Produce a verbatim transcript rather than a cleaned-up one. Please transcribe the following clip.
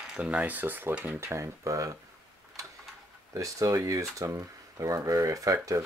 The nicest looking tank, but they still used them. They weren't very effective.